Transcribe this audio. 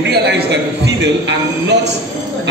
Realize that female are not.